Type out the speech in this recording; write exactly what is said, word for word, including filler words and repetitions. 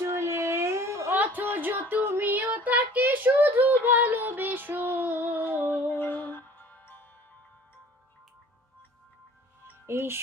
চলে। অথচ তুমিও তাকে শুধু ভালোবেসো। এই।